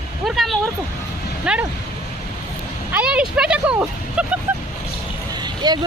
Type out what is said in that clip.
ఊరుకమ్మ ఊరుకు, నడు. అయ్యో ఇష్టపెట్టకు.